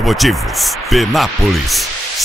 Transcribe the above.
Motivos, Penápolis.